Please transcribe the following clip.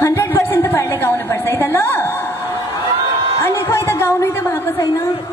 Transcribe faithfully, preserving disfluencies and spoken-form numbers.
Hundred percent तपाईँहरूले गाउनुपर्छ है त ल। अनि खोइ त गाउनै त भएको छैन।